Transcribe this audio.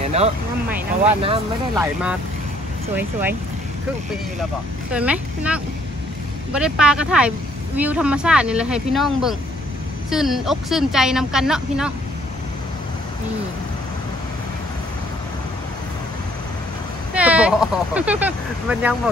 เนาะ น้ำใหม่ เพราะว่าน้ำไม่ได้ไหลมา สวยสวย ครึ่งปีแล้วบอก สวยไหมพี่น้อง บ่ได้ปลากระถ่ายวิวธรรมชาตินี่เลยให้พี่น้องเบิ่ง ชื่นอกชื่นใจนำกันเนาะพี่น้อง นี่ มันยังบ่